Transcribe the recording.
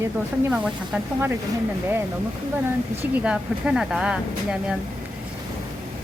그래도 손님하고 잠깐 통화를 좀 했는데 너무 큰 거는 드시기가 불편하다. 왜냐하면